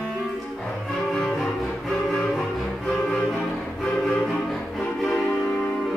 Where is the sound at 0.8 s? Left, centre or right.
Centre.